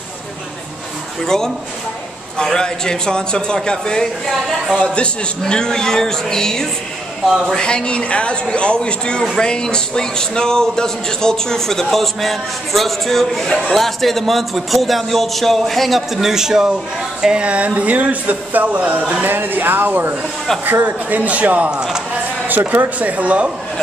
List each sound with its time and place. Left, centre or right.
1.2 s a man's voice: centre; by 19.2 s right
19.2 s speech: right